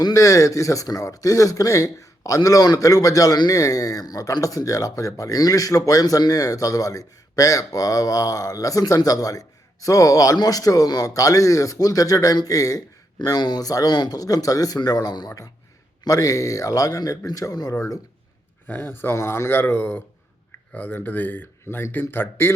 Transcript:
ముందే తీసేసుకునేవారు. తీసేసుకుని అందులో ఉన్న తెలుగు పద్యాలన్నీ కంఠస్థం చేయాలి, అప్పచెప్పాలి. ఇంగ్లీష్లో పోయమ్స్ అన్నీ చదవాలి, లెసన్స్ అన్నీ చదవాలి. So almost college school తెరిచే టైంకి మేము సగం పుస్తకం చదివేసి ఉండేవాళ్ళం అనమాట. మరి అలాగా నేర్పించేవారు వాళ్ళు. సో మా నాన్నగారు అదేంటిది 1930.